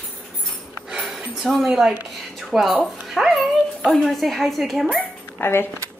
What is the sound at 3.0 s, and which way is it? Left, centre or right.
Dog, centre.